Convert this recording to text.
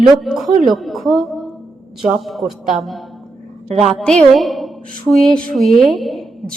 লক্ষ লক্ষ জপ করতাম, রাতেও শুয়ে শুয়ে।